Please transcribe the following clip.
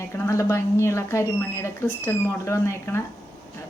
നല്ല ഭംഗിയുള്ള കരിമണിയുടെ crystal model വന്നേക്കണ.